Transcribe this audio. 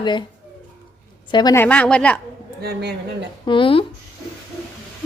เลยใส่เพิ่นให้มากเบิดแล้ว นั่นแม่นนั่นแหละ อืม